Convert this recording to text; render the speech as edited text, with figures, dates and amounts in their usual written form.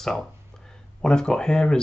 Excel. What I've got here is